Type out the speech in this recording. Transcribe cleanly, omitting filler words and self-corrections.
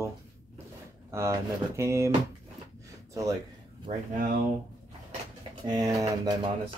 Never came till like right now, and I'm honestly